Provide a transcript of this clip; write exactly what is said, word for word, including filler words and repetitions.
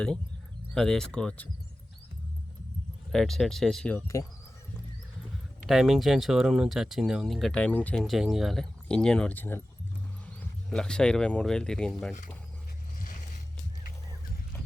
అది అది వేసుకోవచ్చు. Right side chassis okay. Timing chain showroom నుంచి వచ్చిందే ఉంది. ఇంకా timing chain change చేయాలి. Engine original. లక్ష ఇరవై మూడు వేలు తిరిగింది బండి.